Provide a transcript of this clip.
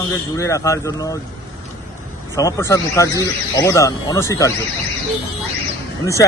সঙ্গে জুড়ে রাখার জন্য শ্যামাপ্রসাদ মুখার্জির অবদান অনস্বীকার্য। 1900।